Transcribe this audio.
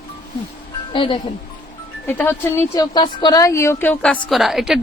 এই দেখেন, এটা হচ্ছে নিচেও কাজ করা, ইয়োকেও কাজ করা। এটা।